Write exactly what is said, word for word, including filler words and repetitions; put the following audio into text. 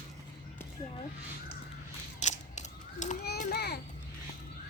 เขียว แม่แม่